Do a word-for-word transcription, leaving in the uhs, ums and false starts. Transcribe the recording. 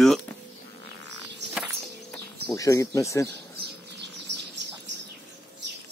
Boşa gitmesin.